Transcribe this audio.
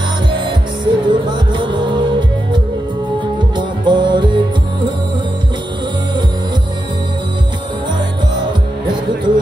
सेतो बादल म परेको।